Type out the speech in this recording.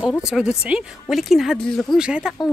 اورو 99. ولكن هذا الغوج هذا.